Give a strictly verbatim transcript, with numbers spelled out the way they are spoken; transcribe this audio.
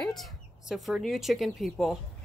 So for new chicken people,